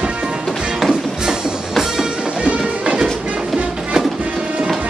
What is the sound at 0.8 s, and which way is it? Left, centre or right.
Music, centre.